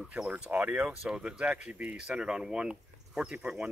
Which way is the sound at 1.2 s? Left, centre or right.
Right.